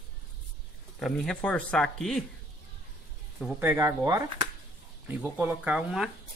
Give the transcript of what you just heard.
Para me reforçar aqui, eu vou pegar agora e vou colocar uma